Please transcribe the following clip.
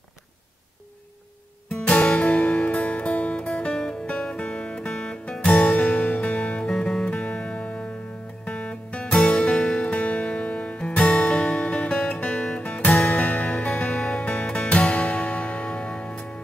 (no speech)